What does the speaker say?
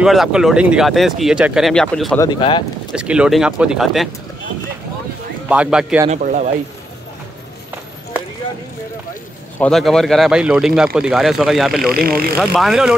आपको लोडिंग दिखाते हैं इसकी, ये चेक करें। अभी आपको जो सौदा दिखाया है इसकी लोडिंग आपको दिखाते हैं। भाग भाग के आना पड़ रहा भाई, सौदा कवर करा है भाई। लोडिंग में आपको दिखा रहे हैं इस वक्त यहाँ पे लोडिंग होगी। साथ बांध रहे हो।